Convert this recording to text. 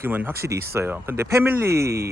느낌은 확실히 있어요. 근데 패밀리.